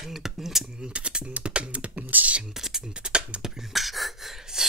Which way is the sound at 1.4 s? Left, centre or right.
Right.